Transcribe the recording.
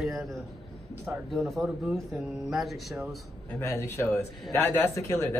To start doing a photo booth and magic shows. And magic shows. Yeah. That's the killer.